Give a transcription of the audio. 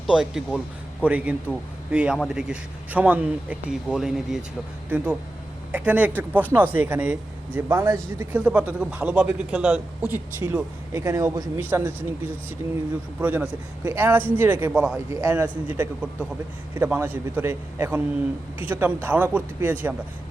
একটি গোল করে কিন্তু এই আমাদেরকে সমান একটি গোল এনে দিয়েছিল। কিন্তু একটা নিয়ে একটা প্রশ্ন আছে এখানে যে বাংলাদেশ যদি খেলতে পারতো, তাহলে ভালোভাবে একটু খেলা উচিত ছিল। এখানে অবশ্যই মিসআন্ডারস্ট্যান্ডিং কিছু সিটিং প্রয়োজন আছে। তো অ্যানালাইসিস যেটাকে বলা হয়, যে অ্যানালাইসিস যেটাকে করতে হবে, সেটা বাংলাদেশের ভিতরে এখন কিছু একটা ধারণা করতে পেরেছি আমরা।